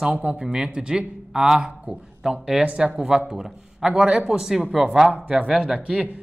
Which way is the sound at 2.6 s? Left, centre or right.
Right.